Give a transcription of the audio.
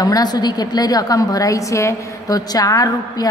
હમણાં સુધી કેટલી રકમ ભરાઈ છે? તો 4 રૂપિયા.